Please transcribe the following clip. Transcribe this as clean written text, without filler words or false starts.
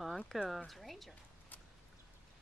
Tonka. It's Ranger.